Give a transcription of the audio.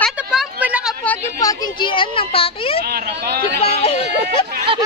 Ito po ang pinaka-pogi-poging GM ng Pakil. Si.